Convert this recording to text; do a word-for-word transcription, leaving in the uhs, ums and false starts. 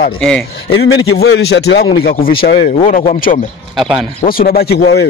Eh. Hivi mimi nikivua ile shati langu nikakuvisha wewe, wewe unakuwa Mchome? Hapana. Wewe si unabaki kuwa wewe.